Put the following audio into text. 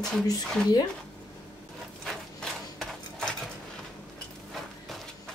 Bisküviye.